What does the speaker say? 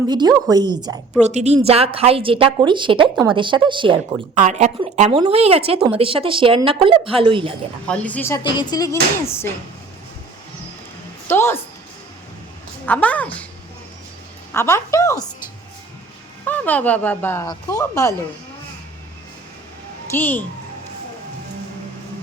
Video হয়েই যায়। প্রতিদিন যা খাই, যেটা করি, সেটাই তোমাদের সাথে শেয়ার করি। আর এখন এমন হয়ে গেছে, তোমাদের সাথে শেয়ার না করলে ভালোই লাগে না। হরলিক্সের সাথে গেছিলে, কিনে এসছে টোস্ট, আবার আবার টোস্ট। বাবা বাবা বাবা, খুব ভালো। কি?